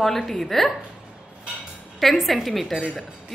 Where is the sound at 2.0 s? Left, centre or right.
Centre.